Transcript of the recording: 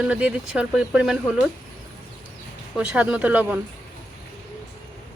জন্য দিয়ে দিচ্ছি অল্প পরিমাণ হলুদ ও স্বাদ মতো লবণ।